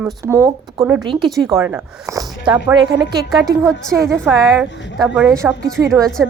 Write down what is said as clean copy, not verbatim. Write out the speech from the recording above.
Smoke, কোনো drink কিছুই করে না। তারপরে এখানে কেক কাটিং হচ্ছে, এই যে ফায়ার, তারপরে সব কিছুই রয়েছে।